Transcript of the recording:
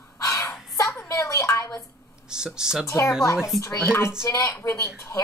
Self-admittedly, I was terrible at history. I didn't really care.